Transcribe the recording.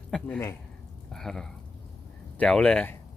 ไม่แน่ แจ๋วเลย